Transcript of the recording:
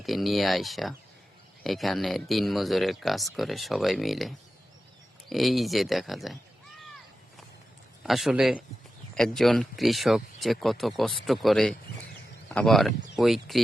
নিয়ে আইসা এখানে দিনমজুরের কাজ করে সবাই মিলে। এই যে দেখা যায়, আসলে একজন কৃষক যে কত কষ্ট করে, আবার ওই।